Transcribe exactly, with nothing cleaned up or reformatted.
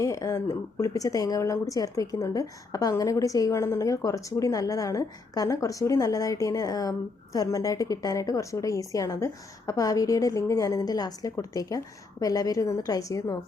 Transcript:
പുളിപ്പിച്ച തേങ്ങാവെള്ളം കൂടി ചേർത്ത് വെക്കുന്നുണ്ട്. അപ്പോൾ അങ്ങനെ കൂടി ചെയ്യുവാണെന്നുണ്ടെങ്കിൽ കുറച്ചുകൂടി നല്ലതാണ്. കാരണം കുറച്ചുകൂടി നല്ലതായിട്ട് ഇങ്ങനെ ഫെർമെൻറ്റായിട്ട് കിട്ടാനായിട്ട് കുറച്ചുകൂടി ഈസിയാണത്. അപ്പോൾ ആ വീഡിയോയുടെ ലിങ്ക് ഞാനിതിന്റെ ലാസ്റ്റിൽ കൊടുത്തേക്കാം. അപ്പോൾ എല്ലാവരും ഇതൊന്ന് ട്രൈ ചെയ്ത് നോക്കാം.